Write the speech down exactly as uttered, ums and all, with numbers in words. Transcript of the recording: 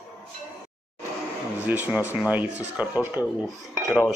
Здесь у нас наггетсы с картошкой. Уф, вчера.